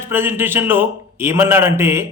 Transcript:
ప్రెజెంటేషన్లో ఏమన్నాడంటే,